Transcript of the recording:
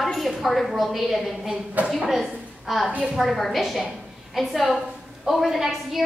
To be a part of World Native and do it as be a part of our mission. And so over the next year,